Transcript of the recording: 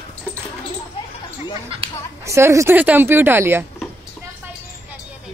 Sir उसने stump ही उठा लिया।